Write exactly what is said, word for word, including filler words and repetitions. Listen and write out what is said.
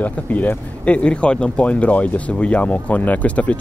Da capire, e ricorda un po' Android, se vogliamo, con questa.